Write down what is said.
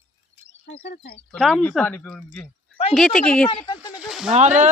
काय खरंच आहे. काम पाणी पिऊन घे. घेते की घेते. अरे.